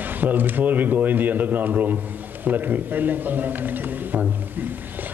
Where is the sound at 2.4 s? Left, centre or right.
Right.